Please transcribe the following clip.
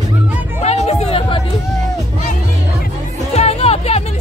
Kwani mimi si rekodi? Chango pia mimi.